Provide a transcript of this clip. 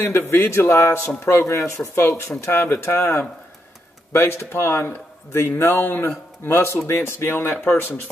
Individualize some programs for folks from time to time based upon the known muscle density on that person's